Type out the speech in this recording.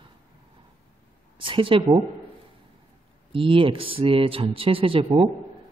세제곱 2x의 전체 세제곱.